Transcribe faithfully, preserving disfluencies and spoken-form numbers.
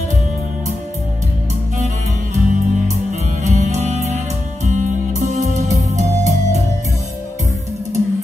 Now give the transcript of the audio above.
(no speech)